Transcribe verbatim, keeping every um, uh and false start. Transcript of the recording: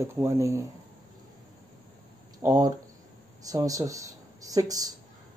तक हुआ नहीं है और सेमेस्टर सिक्स।